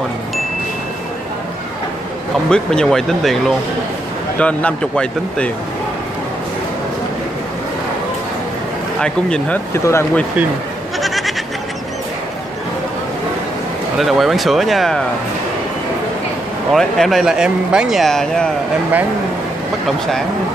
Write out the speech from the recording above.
Không biết bao nhiêu quầy tính tiền luôn. Trên 50 quầy tính tiền. Ai cũng nhìn hết chứ tôi đang quay phim. Ở đây là quầy bán sữa nha. Còn đấy, em đây là em bán nhà nha, em bán bất động sản.